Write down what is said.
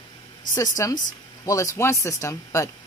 systems. Well, it's one system, but